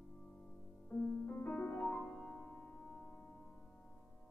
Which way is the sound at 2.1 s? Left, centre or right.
Centre.